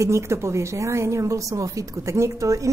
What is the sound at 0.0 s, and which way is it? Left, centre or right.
A woman's voice, right.